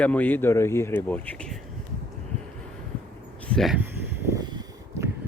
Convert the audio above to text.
Мої дорогі грибочки. Все.